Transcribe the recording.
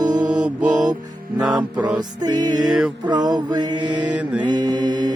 Любов нам простив провини.